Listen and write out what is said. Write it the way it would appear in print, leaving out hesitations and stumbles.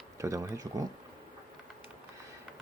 저장을 해주고.